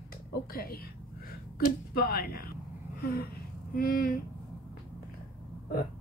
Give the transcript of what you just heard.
Okay. Goodbye now.